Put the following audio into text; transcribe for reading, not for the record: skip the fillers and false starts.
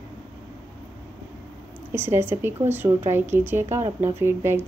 इस रेसिपी को ज़रूर ट्राई कीजिएगा और अपना फीडबैक।